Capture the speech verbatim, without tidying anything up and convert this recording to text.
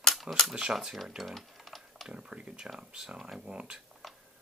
Most of the shots here are doing, doing a pretty good job, so I won't.